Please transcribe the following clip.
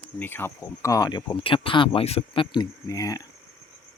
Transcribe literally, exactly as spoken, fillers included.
นี่ครับผมก็เดี๋ยวผมแคปภาพไว้สักแป๊บหนึ่งนะฮะ